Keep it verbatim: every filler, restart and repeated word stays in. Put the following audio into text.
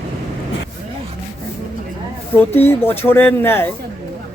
প্রতি বছরের ন্যায়।